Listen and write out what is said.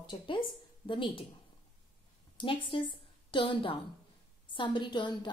Object is the meeting. Next is turn down. Somebody turned